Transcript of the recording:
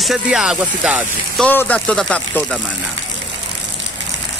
Cheia de água a cidade. Toda, toda, tá toda, mana.